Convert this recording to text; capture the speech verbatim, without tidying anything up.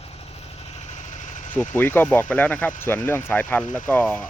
สูตรปุ๋ยก็บอกไปแล้วนะครับ ส่วนเรื่องสายพันธุ์แล้วก็